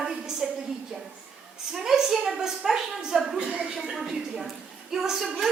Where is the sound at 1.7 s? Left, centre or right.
Centre.